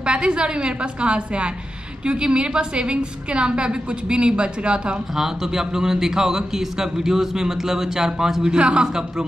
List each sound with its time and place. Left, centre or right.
0.0 s a woman's voice: right
5.1 s a man's voice: centre
8.5 s a woman's voice: right